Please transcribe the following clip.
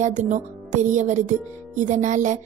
கிடையாதுன்னு தெரிய வருது. இதனால.